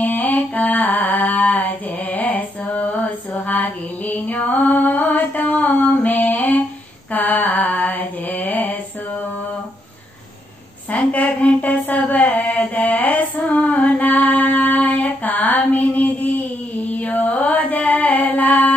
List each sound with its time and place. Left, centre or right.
0.0 s a sound: left
3.4 s music: left
7.1 s mantra: left
10.9 s mantra: left
17.5 s music: left